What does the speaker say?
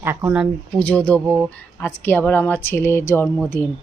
এখন আমি পুজো দেবো। আজকে আবার আমার ছেলের জন্মদিন।